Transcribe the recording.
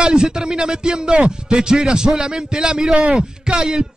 Y se termina metiendo. Techera solamente la miró. Cae el